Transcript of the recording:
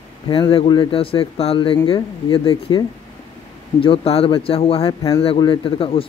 Fan regulator से एक तार लेंगे। ये देखिए जो तार बचा हुआ है फैन रेगुलेटर का, उस